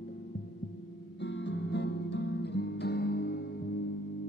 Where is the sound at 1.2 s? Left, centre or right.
Left.